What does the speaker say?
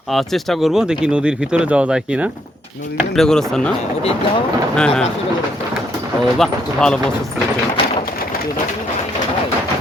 চেষ্টা করব দেখি নদীর ভিতরে যাওয়া যায় কিনা। এটা গোরস্থান না? হ্যাঁ হ্যাঁ। ও বাহ, খুব ভালো বসছে।